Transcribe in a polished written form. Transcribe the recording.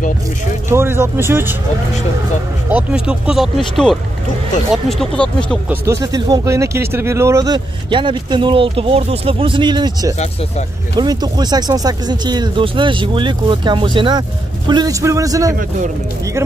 63 463 69 69 64 69 69. Do'stlar, telefon qilinglar, kelishtirib berilaveradi. Yana bitta 06 bor do'stlar. Bunisini yili nechi? 88. 1988-yil do'stlar, Jiguli ko'rayotgan bo'lsanglar, puli nechi pul bunisini? 24 million.